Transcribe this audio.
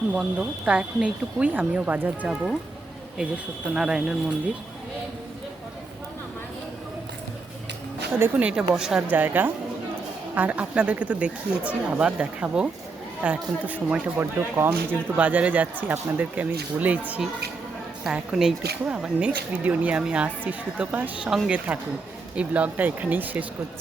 বন্ধ। তা এখন এইটুকুই, আমিও বাজার যাব। এই যে সত্যনারায়ণের মন্দির। তো দেখুন এটা বসার জায়গা, আর আপনাদেরকে তো দেখিয়েছি, আবার দেখাবো। তা এখন তো সময়টা বড্ড কম, যেহেতু বাজারে যাচ্ছি, আপনাদেরকে আমি বলেইছি। তা এখন এইটুকু, আবার নেক্সট ভিডিও নিয়ে আমি আসছি। সুতপার সঙ্গে থাকুন। এই ব্লগটা এখানেই শেষ করছি।